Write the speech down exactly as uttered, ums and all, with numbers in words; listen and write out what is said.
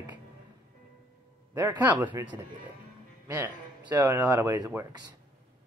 Their accomplishments and everything. Yeah, so in a lot of ways it works.